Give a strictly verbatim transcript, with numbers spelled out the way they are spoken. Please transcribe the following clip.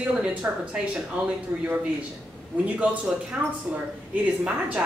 An interpretation only through your vision. When you go to a counselor, it is my job.